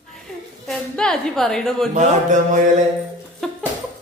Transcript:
എന്താ അജി പറയണ പൊന്നു? മാട്ടമൊയലെ.